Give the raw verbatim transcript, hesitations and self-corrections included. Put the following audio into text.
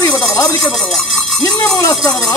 ಬಲಾಬಲಿಕೆ ಬರಲ್ಲ ನಿನ್ನ ಮೂಲಸ್ಥಾನದ.